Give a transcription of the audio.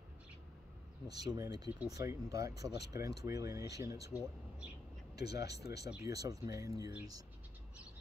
There's so many people fighting back for this parental alienation. It's what disastrous abusive men use.